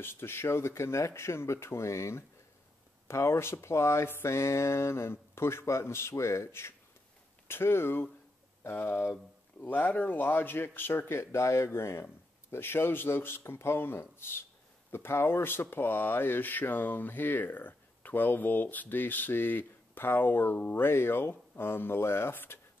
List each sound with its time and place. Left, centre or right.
0.0 s speech: left